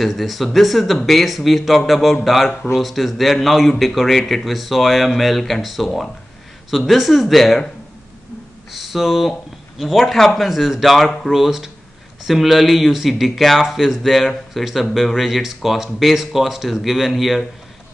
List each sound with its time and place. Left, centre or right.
0.0 s speech: centre
6.9 s speech: centre
8.7 s speech: centre